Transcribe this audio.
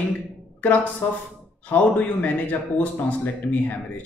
Crux of how do you manage a post-tonsillectomy hemorrhage.